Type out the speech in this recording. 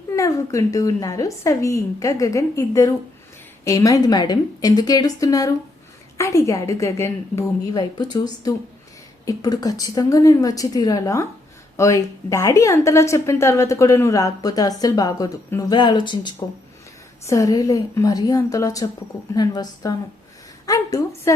నవ్వుకుంటూ ఉన్నారు సవి ఇంకా గగన్ ఇద్దరు. ఏమైంది మేడం, ఎందుకు ఏడుస్తున్నారు? అడిగాడు గగన్ భూమి వైపు చూస్తూ. ఇప్పుడు ఖచ్చితంగా నేను వచ్చి తీరాలా? ఓయ్, డాడీ అంతలా చెప్పిన తర్వాత కూడా నువ్వు రాకపోతే అస్సలు బాగోదు, నువ్వే ఆలోచించుకో. సరేలే, మరీ అంతలా చెప్పుకు, నేను వస్తాను అంటూ.